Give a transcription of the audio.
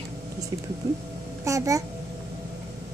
You say poo-poo? Baba.